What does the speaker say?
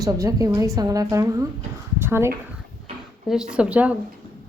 सब्जा केव्हाही चांगला, कारण हा छान एक म्हणजे सब्जा.